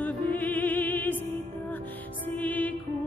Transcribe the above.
Visita.